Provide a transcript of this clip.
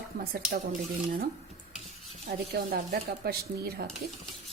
ಮೊಸರು ತಗೊಂಡಿದ್ದೀನಿ ನಾನು. ಅದಕ್ಕೆ ಒಂದು ಅರ್ಧ ಕಪ್ಪಷ್ಟು ನೀರು ಹಾಕಿ.